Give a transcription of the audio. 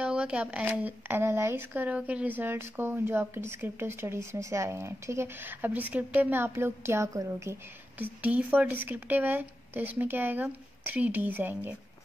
होगा कि आप एनालाइज करोगे रिजल्ट्स को जो आपके डिस्क्रिप्टिव स्टडीज़ में से आए हैं, ठीक है। अब डिस्क्रिप्टिव में आप लोग क्या करोगे, D for descriptive है तो इसमें क्या आएगा, 3 Ds आएंगे।